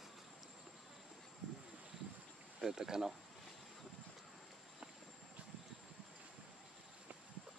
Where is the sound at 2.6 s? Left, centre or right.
Centre.